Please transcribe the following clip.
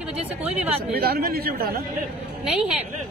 वजह से कोई विवाद नहीं। संविधान में नीचे बिठाना नहीं है।